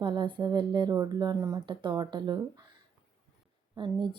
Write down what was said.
పలాస వెళ్ళే రోడ్లో అన్నమాట తోటలు అన్నీ.